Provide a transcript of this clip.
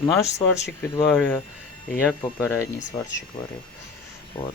Наш сварщик підварює і як попередній сварщик варив. От.